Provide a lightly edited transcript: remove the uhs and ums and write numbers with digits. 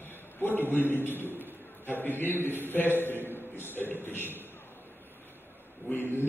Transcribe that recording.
What do we need to do? I believe the first thing is education. We